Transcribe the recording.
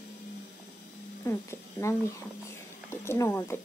Okay, now we have taken all the